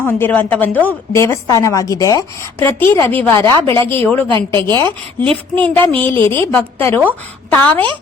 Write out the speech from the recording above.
ಹೊಂದಿರುವಂತ ಒಂದು ದೇವಸ್ಥಾನವಾಗಿದೆ. ಪ್ರತಿ ರವಿವಾರ ಬೆಳಗ್ಗೆ 7 ಗಂಟೆಗೆ ಲಿಫ್ಟ್ನಿಂದ ಮೇಲೇರಿ ಭಕ್ತರು ತಾವೇ.